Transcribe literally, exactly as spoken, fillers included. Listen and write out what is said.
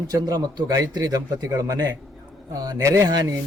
ರಾಮಚಂದ್ರ ಮತ್ತು ಗಾಯತ್ರಿ ದಂಪತಿಗಳ ಮನೆ ಆ, ನೆರೆ ಹಾನಿಯಿಂದ.